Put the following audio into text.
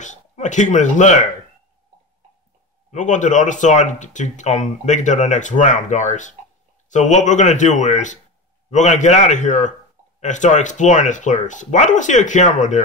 I'm gonna kick him in his leg. We're going to the other side to make it to the next round, guys. So what we're gonna do is, we're gonna get out of here and start exploring this place. Why do I see a camera there?